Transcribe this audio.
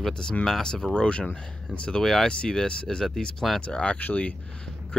We've got this massive erosion. And so the way I see this is that these plants are actually